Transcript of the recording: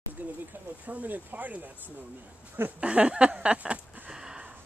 Is going to become a permanent part of that snow now.